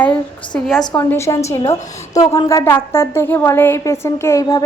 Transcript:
Serious condition ছিল। তো ওখানকার ডাক্তার দেখে বলে এই পেশেন্টকে এইভাবে।